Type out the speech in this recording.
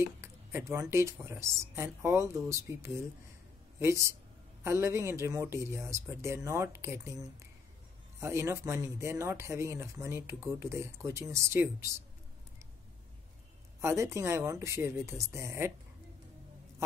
Advantage for us and all those people which are living in remote areas, but they are not getting enough money, they are not having enough money to go to the coaching institutes. Other thing I want to share with us that.